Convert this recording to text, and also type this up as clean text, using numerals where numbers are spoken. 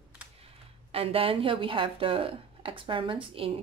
And then here we have the experiments in